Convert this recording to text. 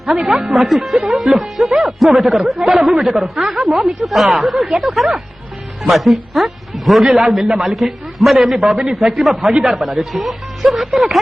હા બેટા. માસી, લો. શું થયું? મોં મીઠું કરો, પેલા મોં મીઠું કરો. હા, મોં મીઠું કરો. શું થયું? કે તો ખરો. માસી, હા? ભોગીલાલ મિલના માલિકે મને એમની બોબીની ફેક્ટરીમાં ભાગીદાર બનાવ્યો છે. શું વાત કરે?